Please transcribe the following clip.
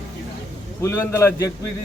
Pulivendula ZP.